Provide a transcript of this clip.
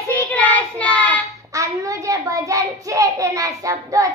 શ્રી કૃષ્ણ. આજનું જે ભજન છે તેના શબ્દો.